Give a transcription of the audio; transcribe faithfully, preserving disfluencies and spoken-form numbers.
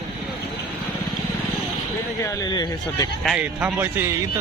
ते आलेले आहे सध्या. काय थांबवायचे.